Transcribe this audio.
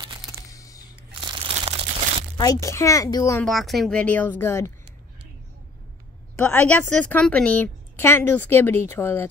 I can't do unboxing videos good. But I guess this company can't do Skibidi toilets.